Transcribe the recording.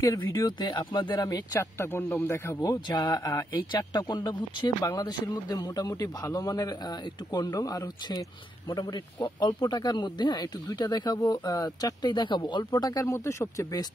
আজকের ভিডিওতে আপনাদের আমি চারটা কন্ডম দেখাবো, যা এই চারটা কন্ডম হচ্ছে বাংলাদেশের মধ্যে মোটামুটি ভালো মানের একটু কন্ডম, আর হচ্ছে মোটামুটি অল্প টাকার মধ্যে। হ্যাঁ, একটু দুইটা দেখাবো, চারটাই দেখাবো, অল্প টাকার মধ্যে সবচেয়ে বেস্ট।